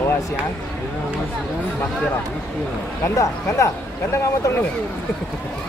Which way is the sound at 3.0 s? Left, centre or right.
Left.